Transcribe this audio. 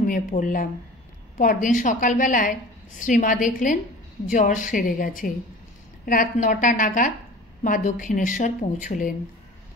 ঘুমিয়ে পড়লাম। পরদিন সকালবেলায় শ্রীমা দেখলেন জ্বর সেরে গেছে। রাত 9টা নাগাদ মা দক্ষিণেশ্বর পৌঁছলেন।